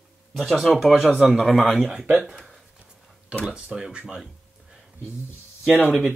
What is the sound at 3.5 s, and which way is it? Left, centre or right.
Speech, centre.